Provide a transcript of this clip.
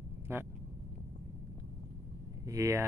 Đó. Thì.